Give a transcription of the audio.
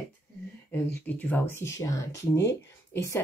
Et tu vas aussi chez un kiné. Et ça,